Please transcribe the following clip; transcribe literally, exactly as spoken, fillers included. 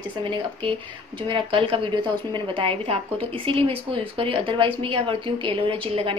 जैसा मैंने आपके जो मेरा कल का वीडियो था उसमें मैंने बताया भी था आपको, तो इसीलिए मैं इसको यूज़ कर रही हूँ। अदरवाइज मैं क्या करती हूँ कि aloe vera gel लगाने।